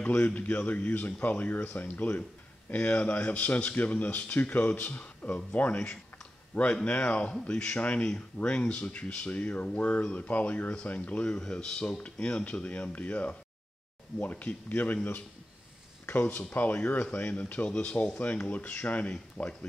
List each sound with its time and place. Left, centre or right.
0.0 s speech: left
11.3 s speech: centre
18.2 s speech: left